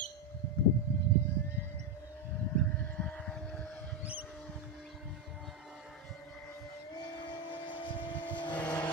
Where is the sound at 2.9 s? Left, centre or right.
Centre.